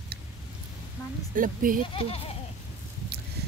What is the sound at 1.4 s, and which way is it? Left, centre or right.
Speech, right.